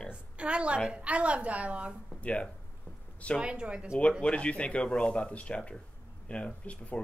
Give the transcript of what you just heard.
And I love it. I love dialogue. Yeah. So I enjoyed this. What did you think overall about this chapter? You know, just before